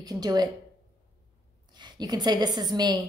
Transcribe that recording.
You can do it. You can say, this is me.